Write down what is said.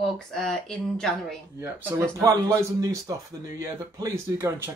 In January. Yeah, so we're planning loads of new stuff for the new year, but please do go and check